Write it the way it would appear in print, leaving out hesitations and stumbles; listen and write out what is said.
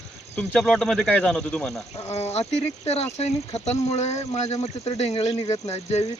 तुमच्या प्लॉटमध्ये काय जाणवतं तुम्हाला? अतिरिक्त रासायनिक खतांमुळे माझ्या मते तर ढेंगळे निघत नाहीत. जैविक.